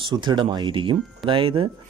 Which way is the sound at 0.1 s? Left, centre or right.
Centre.